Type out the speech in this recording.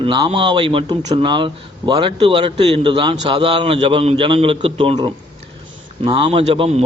நாமாவை மட்டும் சொன்னால் வரட்டு வரட்டு என்றுதான் சாதாரண ஜனங்களுக்கு தோன்றும். நாம ஜபம்.